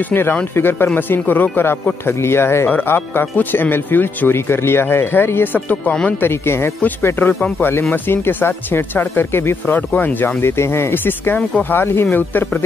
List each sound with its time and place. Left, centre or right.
0.1 s speech: left
2.0 s speech: left
6.2 s speech: left
7.3 s speech: centre
7.9 s speech: left
9.8 s speech: left
10.4 s speech: left